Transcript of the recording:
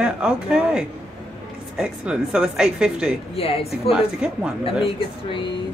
Okay. It's excellent. So that's 8.50. Yeah, it's full of I might have to get one. Omega-3.